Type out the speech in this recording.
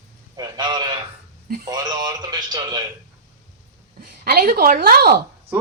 എന്നാ പറയാ, ഓരോരുത്തരുടെ ഇഷ്ടമല്ലേ. അല്ല, ഇത് കൊള്ളാവോ?